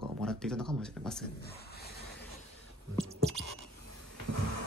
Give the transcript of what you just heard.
をもらっていたのかもしれませんね。